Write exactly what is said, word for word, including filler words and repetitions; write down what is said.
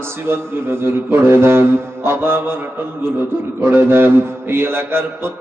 মুসিবতগুলো দূর করে দেন, অভাব অনটনগুলো দূর করে দেন। এই এলাকার।